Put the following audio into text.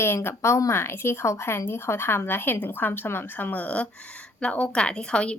นกับเป้าหมายที่เขา plan ที่เขาทำและเห็นถึงความสม่ำเสมอ และโอกาสที่เขาหยิบ